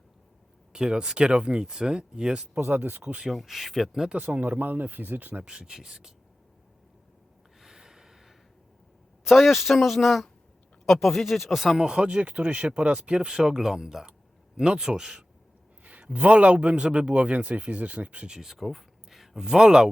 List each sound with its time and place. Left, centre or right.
0.7 s speech: centre
2.6 s speech: right
3.3 s speech: centre
4.4 s speech: right
5.5 s speech: centre
7.6 s snort: centre
9.2 s speech: centre
15.8 s a man's voice: right
18.3 s speech: centre